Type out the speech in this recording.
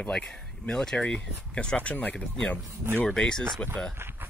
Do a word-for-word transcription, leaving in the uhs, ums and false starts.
Like military construction, like, you know, newer bases with the